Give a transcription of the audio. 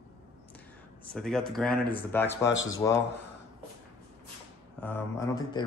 So they got the granite as the backsplash as well. I don't think they